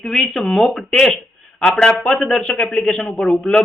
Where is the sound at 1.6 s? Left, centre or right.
Centre.